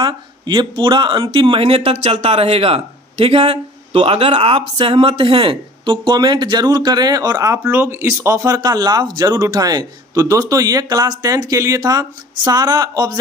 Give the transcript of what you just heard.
ये पूरा अंतिम महीने तक चलता रहेगा, ठीक है। तो अगर आप सहमत हैं तो कमेंट जरूर करें और आप लोग इस ऑफर का लाभ जरूर उठाएं। तो दोस्तों ये क्लास 10th के लिए था। सारा।